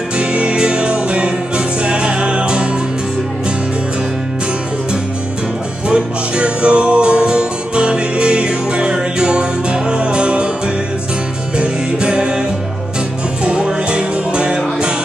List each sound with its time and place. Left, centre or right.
0.2 s music: right
5.9 s music: right
11.5 s music: right